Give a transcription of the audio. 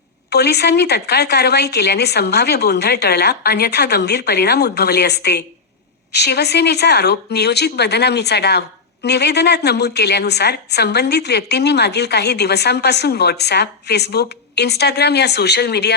पोलिसांनी तत्काळ कारवाई केल्याने संभाव्य गोंधळ टळला, अन्यथा गंभीर परिणाम उद्भवले असते. शिवसेनेचा आरोप, नियोजित बदनामीचा डाव. निवेदनात नमूद केल्यानुसार, संबंधित व्यक्तींनी मागील काही दिवसांपासून व्हॉट्सॲप, फेसबुक, इन्स्टाग्राम या सोशल मीडिया.